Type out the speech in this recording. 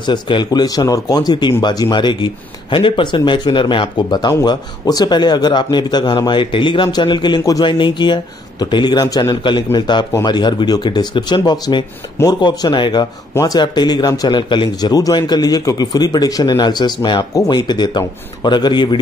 Calculation और कौन सी team बाजी मारेगी, 100% मैच विनर मैं आपको बताऊंगा। उससे पहले अगर आपने अभी तक हमारे टेलीग्राम चैनल के लिंक को ज्वाइन नहीं किया है तो टेलीग्राम चैनल का लिंक मिलता है आपको हमारी हर वीडियो के डिस्क्रिप्शन बॉक्स में। मोर का ऑप्शन आएगा, वहां से आप टेलीग्राम चैनल का लिंक जरूर ज्वाइन कर लीजिए, क्योंकि free prediction analysis मैं आपको वहीं पे देता हूं। और अगर ये वीडियो